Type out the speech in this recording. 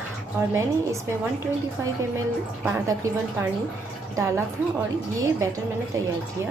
और मैंने इसमें 125 ml तकरीबन पानी डाला था और ये बैटर मैंने तैयार किया।